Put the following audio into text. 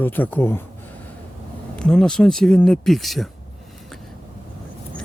Такого. Ну, на сонці він не пікся.